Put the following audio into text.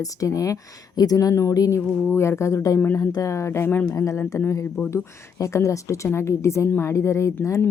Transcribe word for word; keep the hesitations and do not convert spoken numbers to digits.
ಅಷ್ಟೇ. ಇದನ್ನು ನೋಡಿ ನೀವು ಯಾರಿಗಾದ್ರೂ ಡೈಮಂಡ್ ಅಂತ, ಡೈಮಂಡ್ ಬ್ಯಾಂಗಲ್ ಅಂತಲೂ ಹೇಳ್ಬೋದು. ಯಾಕಂದರೆ ಅಷ್ಟು ಚೆನ್ನಾಗಿ ಡಿಸೈನ್ ಮಾಡಿದ್ದಾರೆ ಇದನ್ನ.